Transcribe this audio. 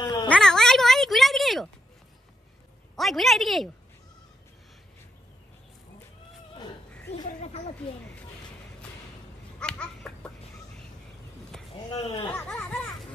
না না, ওই আইবো, ওই ঘুরা এদিকে আইবো, ওই ঘুরা এদিকে আইবো।